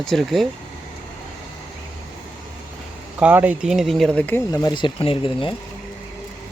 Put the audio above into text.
வச்சுருக்கு. காடை தீனி திங்கிறதுக்கு இந்த மாதிரி செட் பண்ணியிருக்குதுங்க.